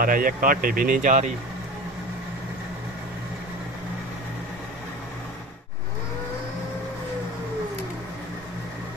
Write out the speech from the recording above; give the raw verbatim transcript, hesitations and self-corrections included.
रहा है, ये काटे भी नहीं जा रही।